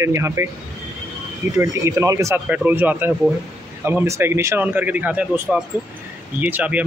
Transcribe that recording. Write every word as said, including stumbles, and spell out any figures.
यहाँ पे E twenty ethanol के साथ पेट्रोल जो आता है वो है। अब हम इसका इग्निशन ऑन करके दिखाते हैं दोस्तों आपको। ये चाबी हम।